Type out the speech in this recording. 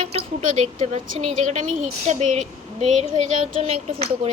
একটা ফুটো দেখতে পাচ্ছেন, এই জায়গাটা আমি হিটটা বের হয়ে যাওয়ার জন্য একটা ফুটো করে।